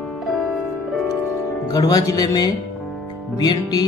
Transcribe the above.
गढ़वा जिले में BNT।